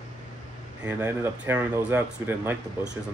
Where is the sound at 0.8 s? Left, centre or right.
Centre.